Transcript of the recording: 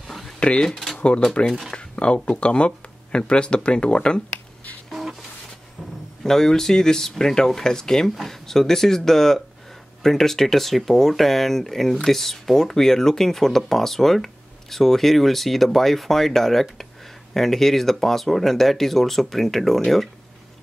Tray for the print out to come up and press the print button. Now you will see this printout has came. So this is the printer status report, and in this report we are looking for the password. So here you will see the Wi-Fi Direct, and here is the password, and that is also printed on your